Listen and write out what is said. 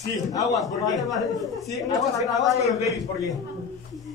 Sí, aguas, porque. Sí, aguas, aguas con los babies, porque.